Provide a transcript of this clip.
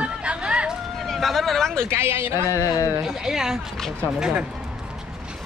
Tao tính là nó bắn từ cây vậy nó. Đây. Vậy ha. Xong rồi.